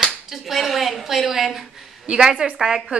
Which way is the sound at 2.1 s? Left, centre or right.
Centre.